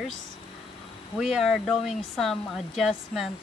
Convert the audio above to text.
We are doing some adjustment.